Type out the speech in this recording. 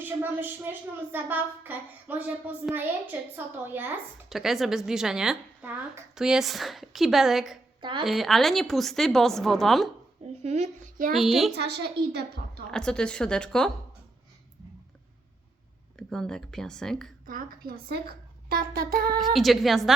Jeszcze mamy śmieszną zabawkę. Może poznajecie, co to jest? Czekaj, zrobię zbliżenie. Tak. Tu jest kibelek, Tak. Ale nie pusty, bo z wodą. Mhm. Ja w tym czasie idę po to. A co to jest w środeczku? Wygląda jak piasek. Tak, piasek. Ta, ta, ta. Idzie gwiazda.